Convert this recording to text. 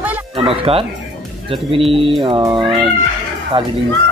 नमस्कार, जति पनि दार्जिलिङ।